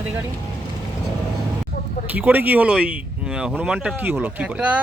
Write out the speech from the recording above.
কি করে কি হলো এই হনুমানটার কি হলো কি করে? একটা।